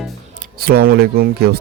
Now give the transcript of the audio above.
আসসালামু আলাইকুম, কি অবস্থা?